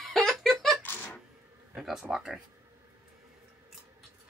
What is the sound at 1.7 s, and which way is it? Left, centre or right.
Speech, centre.